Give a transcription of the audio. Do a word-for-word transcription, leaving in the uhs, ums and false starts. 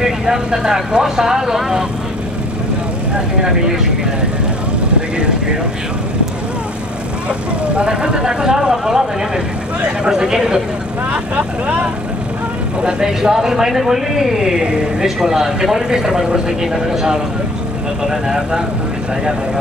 χιλιάδες τετρακόσια άλογα. Μια στιγμή να μιλήσουμε με τον κύριο Σπύρο. Αδερφέ, τετρακόσια άλογα πολλά δεν είναι. Σε προστοκίνητο. Το κατέχεις το άθλημα είναι πολύ δύσκολα και πολύ δύστροπα το προστοκίνητο με τόσα άλογα. Εδώ το λένε Άρτα, που και τσαγιά.